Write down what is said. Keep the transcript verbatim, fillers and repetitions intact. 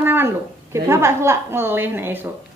Awan lho. Ki bapak selak ngelih nek esuk.